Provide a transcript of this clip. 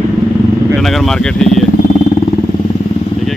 नगर market है ये। ठीक है।